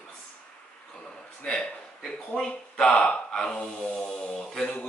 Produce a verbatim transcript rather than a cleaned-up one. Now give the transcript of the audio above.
ます。こんなもんですね。で、こういった、あのー、手ぬぐ